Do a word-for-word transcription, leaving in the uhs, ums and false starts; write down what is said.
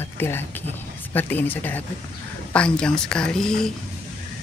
Lagi seperti ini saudara, panjang sekali.